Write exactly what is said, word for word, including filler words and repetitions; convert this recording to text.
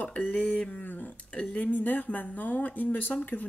Les, les mineurs maintenant, il me semble que vous